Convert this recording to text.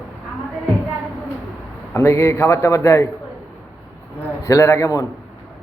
আপনি কি খাবার টাবার দেয়? ছেলেরা কেমন?